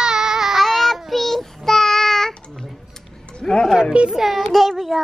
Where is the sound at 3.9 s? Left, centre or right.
Right.